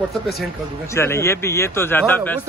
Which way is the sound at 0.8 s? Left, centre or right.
Centre.